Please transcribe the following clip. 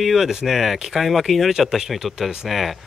はですね、機械巻きに慣れちゃった人にとってはですね、